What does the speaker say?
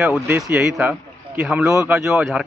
उद्देश्य यही था कि हम लोगों का जो झारखंड।